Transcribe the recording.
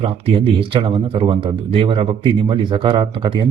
ಪ್ರಾಪ್ತಿಯಲ್ಲಿ ಹೆಚ್ಚಳವನ್ನು ತರುವಂಥದ್ದು. ದೇವರ ಭಕ್ತಿ ನಿಮ್ಮಲ್ಲಿ ಸಕಾರಾತ್ಮಕತೆಯನ್ನು.